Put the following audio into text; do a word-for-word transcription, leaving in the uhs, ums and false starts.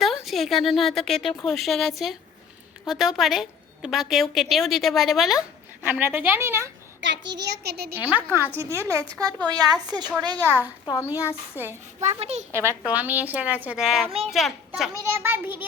তো সেই কারণে হয়তো কেটে খসে গেছে, হতেও পারে, বা কেউ কেটেও দিতে পারে, বলো, আমরা তো জানি না। কাঁচি দিয়েও কেটে দিতে। এমা, কাঁচি দিয়ে লেজ কাটবো? ওই আসছে, সরে যা, টমি আসছে। বাপরে। এবার টমি এসে গেছে, দেখ। টমি- চল চল। টমির এবার ভিডিও।